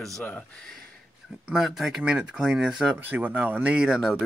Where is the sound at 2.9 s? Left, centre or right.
Right.